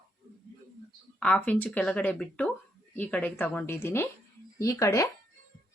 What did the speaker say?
Half ಇಂಚು ಕೆಳಗಡೆ ಬಿಟ್ಟು ಈ ಕಡೆಗೆ ತಗೊಂಡಿದ್ದೀನಿ. ಈ ಕಡೆ.